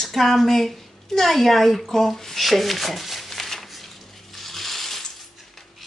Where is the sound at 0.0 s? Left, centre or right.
Centre.